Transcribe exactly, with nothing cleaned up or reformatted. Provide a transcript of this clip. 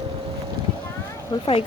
รถไฟ